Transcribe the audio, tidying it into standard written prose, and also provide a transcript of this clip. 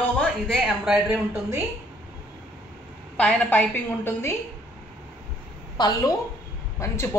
Over ఇదే embroidery ఉంటుంది, పైన పైపింగ్ ఉంటుంది. పళ్ళు మంచి.